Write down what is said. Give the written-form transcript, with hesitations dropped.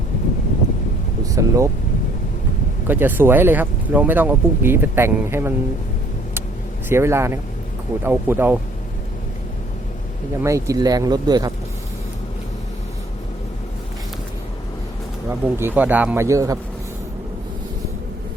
ขูด slope ก็จะสวยเลยครับ เราไม่ต้องเอาปุ้งกีไปแต่งให้มัน เสียเวลานะครับ ขูดเอาขูดเอา จะไม่กินแรงรถด้วยครับ ว่าบุ้งกีก็ดามมาเยอะครับ